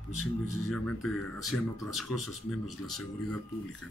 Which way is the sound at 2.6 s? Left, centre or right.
Right.